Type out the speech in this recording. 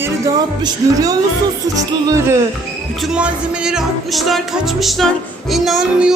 Dağıtmış, görüyor musun suçluları? Bütün malzemeleri atmışlar, kaçmışlar. İnanmıyorum.